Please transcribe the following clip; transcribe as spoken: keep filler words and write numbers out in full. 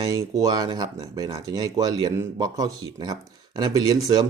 กว่านะครับนะใบหน้าจะใหญ่กว่าเหรียญบล็อกข้อขีดนะครับ อันนั้นเป็นเหรียญเสริม